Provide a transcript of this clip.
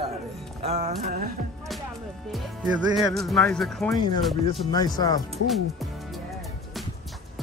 Yeah, they had this nice and clean. It'll be. It's a nice size pool. Yeah.